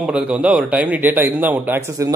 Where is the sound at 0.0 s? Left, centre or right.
Centre.